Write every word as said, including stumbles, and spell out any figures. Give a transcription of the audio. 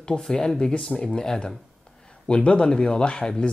في قلب جسم ابن آدم، والبيضة اللي بيوضعها إبليس.